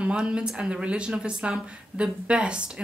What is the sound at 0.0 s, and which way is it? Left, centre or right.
Speech, centre.